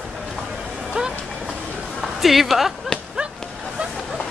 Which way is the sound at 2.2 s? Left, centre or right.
Centre.